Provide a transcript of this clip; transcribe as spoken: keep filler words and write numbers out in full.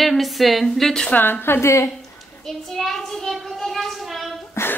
Misin? Lütfen. Hadi.